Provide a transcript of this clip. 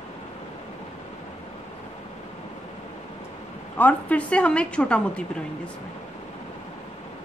और फिर से हम एक छोटा मोती पिरोएंगे इसमें।